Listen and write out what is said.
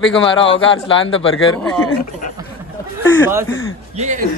हमारा होगा Arsalan the burger. बस ये।